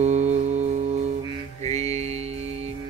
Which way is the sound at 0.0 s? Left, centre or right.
Right.